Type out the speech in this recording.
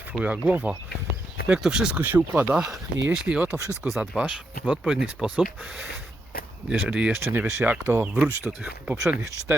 Twoja głowa. Jak to wszystko się układa i jeśli o to wszystko zadbasz w odpowiedni sposób, jeżeli jeszcze nie wiesz jak, to wróć do tych poprzednich czterech.